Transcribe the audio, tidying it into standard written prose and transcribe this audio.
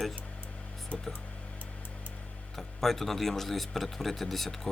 Так, Python надає можливість перетворити десяткові.